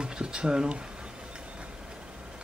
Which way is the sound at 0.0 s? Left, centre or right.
Centre.